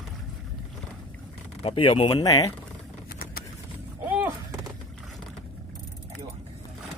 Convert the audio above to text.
Tapi ya mau meneh. Oh. Ayo.